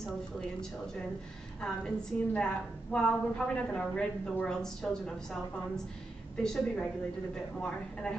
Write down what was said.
Socially in children, and seeing that while we're probably not going to rid the world's children of cell phones, they should be regulated a bit more. And I